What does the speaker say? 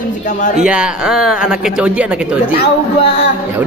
Iya, anaknya Choji, anaknya Choji. Tahu gua. Ya.